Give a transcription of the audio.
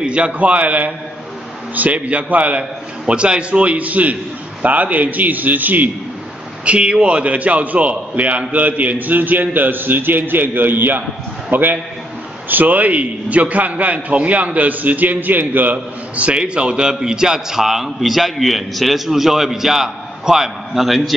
比较快呢？谁比较快呢？我再说一次，打点计时器，keyword 叫做两个点之间的时间间隔一样，OK？所以你就看看同样的时间间隔，谁走的比较长、比较远，谁的速度就会比较快嘛。那很简。